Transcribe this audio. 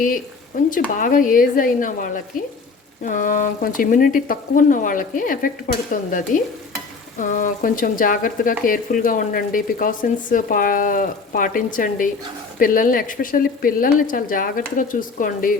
కొంచెం బాగా ఏజ్ అయిన వాళ్ళకి, కొంచెం ఇమ్యూనిటీ తక్కువ ఉన్న వాళ్ళకి ఎఫెక్ట్ పడుతుంది అది. కొంచెం జాగ్రత్తగా కేర్ఫుల్గా ఉండండి, ప్రికాషన్స్ పాటించండి. పిల్లల్ని, ఎస్పెషల్లీ పిల్లల్ని చాలా జాగ్రత్తగా చూసుకోండి.